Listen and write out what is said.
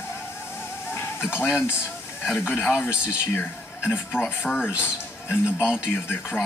The clans had a good harvest this year and have brought furs and the bounty of their crops.